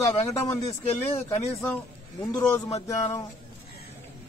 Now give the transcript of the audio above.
ఆ వెంకటమ్మని తీసుకెళ్లి కనీసం ముందు రోజు మధ్యాహ్నం.